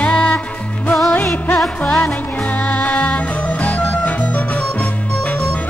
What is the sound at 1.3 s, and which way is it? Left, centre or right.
Music, left.